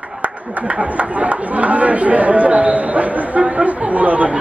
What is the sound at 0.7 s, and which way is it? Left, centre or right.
Speech, right.